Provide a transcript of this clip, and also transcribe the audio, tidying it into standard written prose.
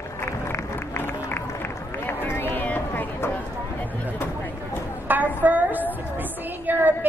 Our first senior.